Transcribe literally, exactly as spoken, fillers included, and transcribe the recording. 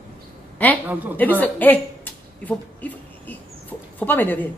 Hein? Et puis c'est... Eh, il faut, il faut, il faut, faut pas m'énerver.